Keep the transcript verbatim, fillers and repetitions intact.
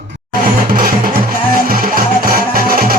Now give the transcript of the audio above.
(no speech)